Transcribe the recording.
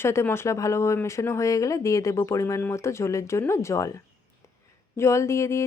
সাথে মশলা ভালোভাবে মেশানো হয়ে গেলে দিয়ে দেবো পরিমাণ মতো ঝোলের জন্য জল। জল দিয়ে দিয়ে।